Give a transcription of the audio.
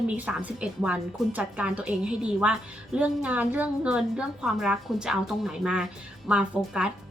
มี 31 วัน คุณจัดการตัวเองให้ดีว่าเรื่องงานเรื่องเงินเรื่องความรักคุณจะเอาตรงไหนมาโฟกัส